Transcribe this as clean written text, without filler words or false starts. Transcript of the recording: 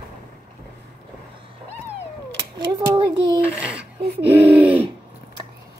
Here's Lady. Here's me.